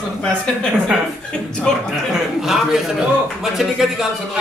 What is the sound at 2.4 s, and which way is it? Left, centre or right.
A man's voice, centre.